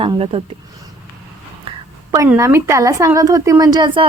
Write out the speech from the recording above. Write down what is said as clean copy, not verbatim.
सांगत होती. पण ना मी त्याला सांगत होती म्हणजे याचा.